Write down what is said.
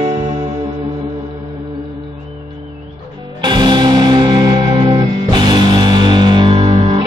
(no speech)